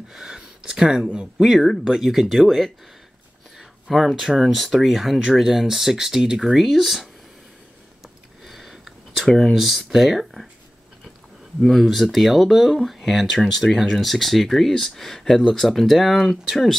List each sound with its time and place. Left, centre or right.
0.1 s speech: centre
3.9 s speech: centre
8.5 s a sound: centre
9.2 s speech: centre
9.5 s speech: centre
11.6 s speech: centre